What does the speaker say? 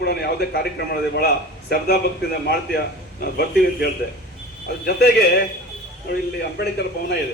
ಕೂಡ ಯಾವುದೇ ಕಾರ್ಯಕ್ರಮ ಮಾಡಿದ್ರೆ ಬಹಳ ಶ್ರದ್ಧಾ ಭಕ್ತಿಯಿಂದ ಮಾಡ್ತೀಯ, ನಾನು ಬರ್ತೀವಿ ಅಂತ ಹೇಳ್ದೆ. ಅದ್ರ ಜೊತೆಗೆ ನೋಡಿ, ಇಲ್ಲಿ ಅಂಬೇಡ್ಕರ್ ಭವನ ಇದೆ.